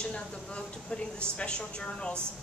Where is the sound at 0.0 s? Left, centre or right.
Centre.